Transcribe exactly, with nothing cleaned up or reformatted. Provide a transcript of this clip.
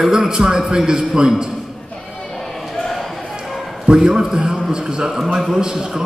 We're going to try Fingers Point. But you'll have to help us because my voice is gone.